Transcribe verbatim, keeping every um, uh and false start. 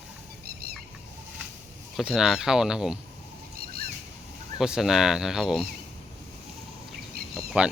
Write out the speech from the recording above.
โฆษณาเข้านะครับผม โฆษณานะครับผม กับควาน